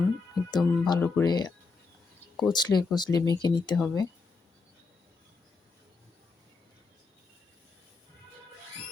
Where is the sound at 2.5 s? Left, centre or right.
Centre.